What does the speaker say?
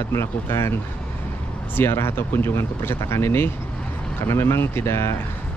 Melakukan ziarah atau kunjungan ke percetakan ini karena memang tidak.